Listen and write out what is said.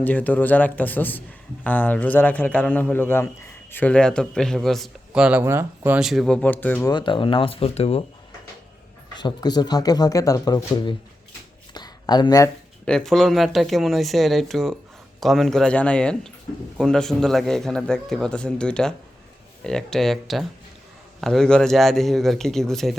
যেহেতু রোজা রাখতেছস, আর রোজা রাখার কারণে হলো গা শরীরে এত প্রেশার করা লাগবো না, কোরআন শরীফও পড়তে হইব, তারপর নামাজ পড়তে হইব, সব কিছুর ফাঁকে ফাঁকে তারপরে করবি। আর ম্যাট, ফ্লোর ম্যাটটা কেমন হয়েছে এটা একটু কমেন্ট করে জানাইয়েন, কোনটা সুন্দর লাগে। এখানে দেখতে পাচ্ছেন দুইটা, এই একটা একটা। আর ওই ঘরে যায় দেখি ওই ঘরে কী কী গুছাইতে।